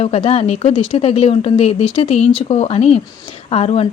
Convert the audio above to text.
కదా, నీకు దిష్టి తగిలి ఉంటుంది, దిష్టి తీయించుకో అని ఆరు.